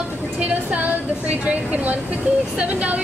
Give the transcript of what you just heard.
The potato salad, the free drink, and one cookie, $7.